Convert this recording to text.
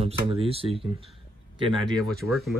Some of these so you can get an idea of what you're working with.